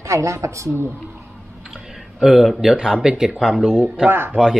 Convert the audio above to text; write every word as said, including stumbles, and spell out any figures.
ไทยรากผักชี เออเดี๋ยวถามเป็นเกร็ดความรู้ ว่า พอเห็น